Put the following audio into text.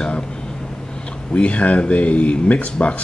We have a mixbox